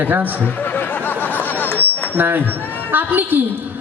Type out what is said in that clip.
লেখা আছে নাই। আপনি কি?